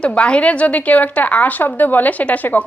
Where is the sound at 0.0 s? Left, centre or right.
Left.